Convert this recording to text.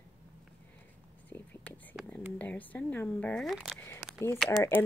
See if you can see them. There's the number. These are, and